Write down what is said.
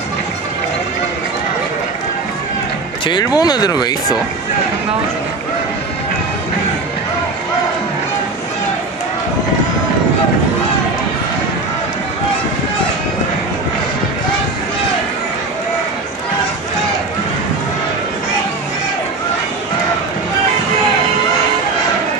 저 일본 애들은 왜 있어?